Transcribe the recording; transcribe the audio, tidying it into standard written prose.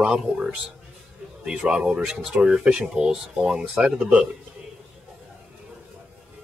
Rod holders. These rod holders can store your fishing poles along the side of the boat.